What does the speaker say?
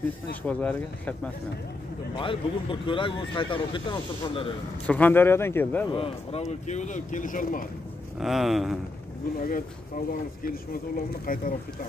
Ishqibozlariga shart emasmi? Mayli, bugun bir ko'rak bo'lsa qaytarib olib ketamiz Surxondaryoga. Surxondaryodan keldi bu. Ha, birovga keldi, kelisholmadi. Ha. Bugun agar savdomiz kelishmasa, ular buni qaytarib olib ketamiz.